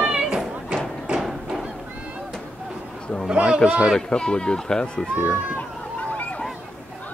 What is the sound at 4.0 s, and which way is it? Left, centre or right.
Speech, left.